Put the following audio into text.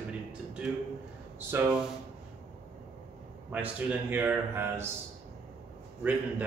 To do. So my student here has written